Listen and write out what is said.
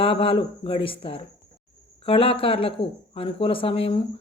లాభాలు గడిస్తారు. కళాకారులకు అనుకూల సమయము.